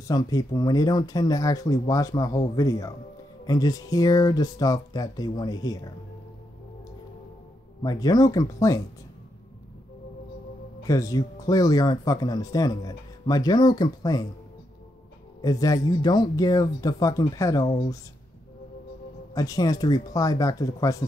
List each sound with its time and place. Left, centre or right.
0.1 s speech: centre
7.8 s speech: centre
10.8 s speech: centre
15.4 s speech: centre
19.3 s speech: centre